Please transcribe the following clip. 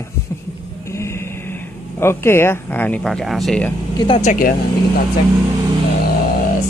Oke ya, nah, ini pakai AC ya. Kita cek ya, nanti kita cek.